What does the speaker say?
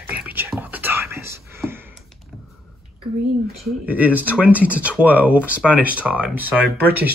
Let me check what the time is. Green tea. It is 20 to 12 Spanish time, so British